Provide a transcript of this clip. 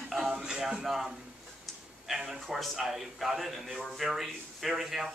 And of course I got in, and they were very, very happy.